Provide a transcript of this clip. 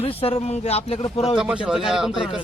Sir, मग आपल्याकडे पुरावा आहे की त्यांचा कार्यक्रम. आता एका.